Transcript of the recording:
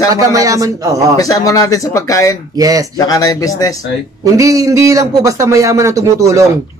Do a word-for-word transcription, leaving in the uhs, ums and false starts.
Pagka mayaman, oo. Umpisahan muna natin sa pagkain. Yes. Saka na yung business. Hindi hindi lang po basta mayaman ang tumutulong.